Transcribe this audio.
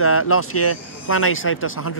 Last year, Plan A saved us 100.